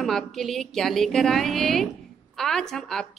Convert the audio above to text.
हम आपके लिए क्या लेकर आए हैं। आज हम आपके